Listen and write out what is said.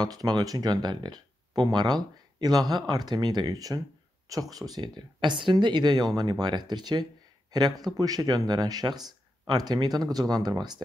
Tutmaq üçün göndərilir. Bu maral ilahə Artemida üçün çox xüsusi idi. Əslində ideya ondan ibarətdir ki, Heraklı bu işə göndərən şəxs Artemidanı qıcıqlandırmaq istəyir.